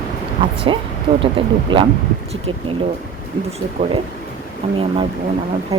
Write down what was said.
আছে, তো ওটাতে ঢুকলাম। টিকিট নিল 200 করে। আমি, আমার বোন, আমার ভাই।